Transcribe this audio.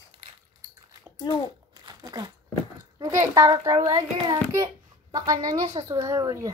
Lu. Oke. Nanti taruh-taruh aja, nanti makanannya satu hari aja.